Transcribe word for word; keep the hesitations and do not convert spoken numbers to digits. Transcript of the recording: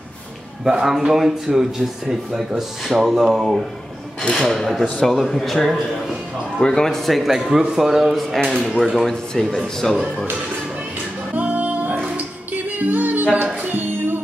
But I'm going to just take like a solo, we call it like a solo picture. We're going to take like group photos and we're going to take like solo photos as well.